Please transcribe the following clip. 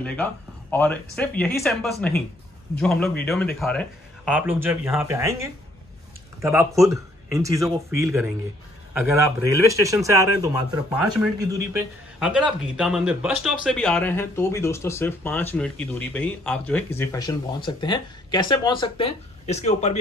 मिलेगा। और सिर्फ यही सैंपल्स नहीं जो हम लोग वीडियो में दिखा रहे हैं, आप लोग जब यहाँ पे आएंगे तब आप खुद इन चीज़ों को फील करेंगे। अगर आप रेलवे स्टेशन से आ रहे हैं तो मात्र 5 मिनट की दूरी पे, अगर आप गीता मंदिर बस स्टॉप से भी आ रहे हैं तो भी दोस्तों सिर्फ 5 मिनट की दूरी पे ही आप जो है किसी फैशन पहुंच सकते हैं। कैसे पहुंच सकते हैं इसके ऊपर भी।